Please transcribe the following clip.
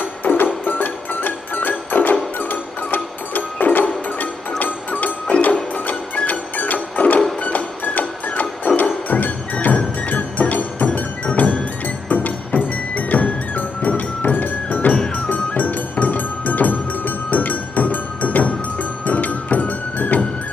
(no speech)